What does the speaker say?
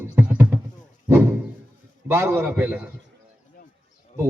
12 વર્ષ પહેલા.